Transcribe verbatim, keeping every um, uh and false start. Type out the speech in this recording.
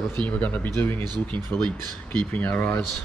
The thing we're gonna be doing is looking for leaks, keeping our eyes.